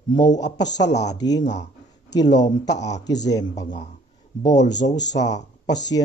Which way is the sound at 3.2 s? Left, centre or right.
Centre.